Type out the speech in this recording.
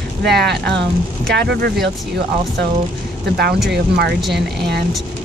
That God would reveal to you also the boundary of margin and